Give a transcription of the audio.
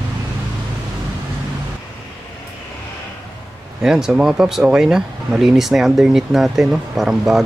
Ayan, so mga paps, okay na. Malinis na yung underneath natin, no? Parang bago.